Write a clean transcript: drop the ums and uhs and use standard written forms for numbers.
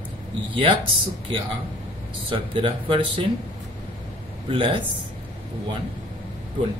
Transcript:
X का 17% plus 120।